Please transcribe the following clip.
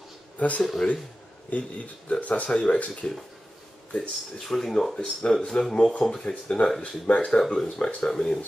That's it, really. That's how you execute. It's really not. There's no more complicated than that. You see, maxed out balloons, maxed out minions.